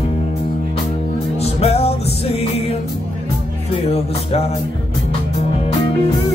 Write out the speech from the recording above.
Smell the sea and feel the sky.